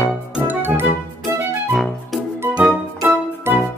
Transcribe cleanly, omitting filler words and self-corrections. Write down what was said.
(no speech)